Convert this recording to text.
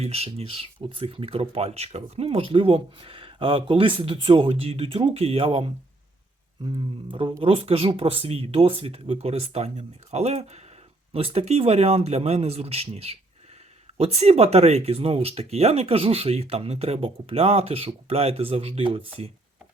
Більше, ніж у цих мікропальчикових. Ну, можливо, колись і до цього дійдуть руки, я вам розкажу про свій досвід використання них. Але ось такий варіант для мене зручніший. Оці батарейки, знову ж таки, я не кажу, що їх там не треба купляти, що купляєте завжди оці.